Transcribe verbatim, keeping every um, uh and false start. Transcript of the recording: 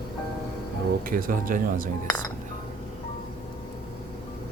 이렇게 해서 한 잔이 완성이 됐습니다.